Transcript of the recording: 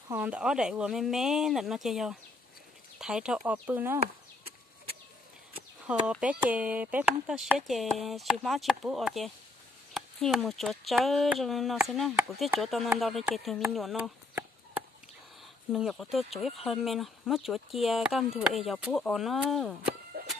Họ ở đây vừa mê mê nó chơi vô thấy cho ọp bự nó họ bé chè bé phóng to xía chè chỉ má chỉ bú ở chè như một chỗ chơi rồi nó sẽ nó cũng biết chỗ tao nên đâu nó chè thì mình nhỏ nó nông nghiệp của tôi chỗ hơi mê nó mất chỗ chia cam thì ấy giờ bú ở nó.